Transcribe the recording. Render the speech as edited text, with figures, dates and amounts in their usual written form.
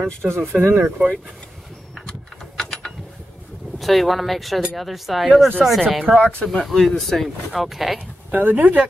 Wrench doesn't fit in there quite. So you want to make sure the other side is the same. The other side's approximately the same. Okay. Now the new deck